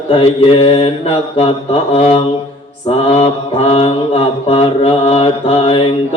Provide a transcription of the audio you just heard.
Yena kataṃ sabbaṃ aparādhaṃ